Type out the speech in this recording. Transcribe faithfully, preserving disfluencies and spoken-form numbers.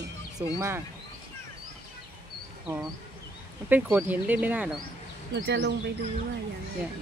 สูงมาก อ๋อ มันเป็นโขดหินเล่นไม่ได้หรอก หนูจะลงไปดูว่าอย่าง เนี่ย